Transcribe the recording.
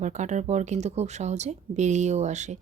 আবার কাটার পর কিন্তু খুব সহজে বেরিয়েও আসে।